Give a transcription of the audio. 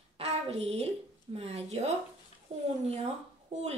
Abril, mayo, junio, julio.